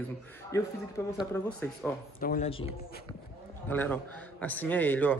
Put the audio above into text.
E eu fiz aqui pra mostrar pra vocês, ó, dá uma olhadinha. Galera, ó, assim é ele, ó.